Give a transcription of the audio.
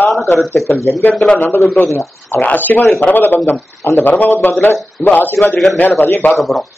கருத்துக்கள் எங்கெங்கெல்லாம் நல்லது உண்டோ அவர் ஆச்சரியமா பரமத பந்தம். அந்த பரமபத பந்தத்துல ரொம்ப ஆச்சரியமா இருக்காரு. மேல அதையும் பார்க்க போறோம்.